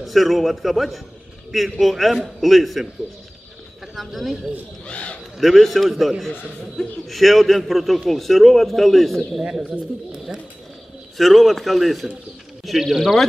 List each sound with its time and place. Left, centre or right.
0.0 s a man's voice: centre
4.8 s a sound: left
5.4 s a man's voice: centre
11.1 s a man's voice: centre